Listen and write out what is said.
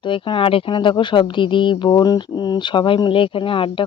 তো এখানে দেখো সব দিদি বোন সবাই মিলে এখানে আড্ডা।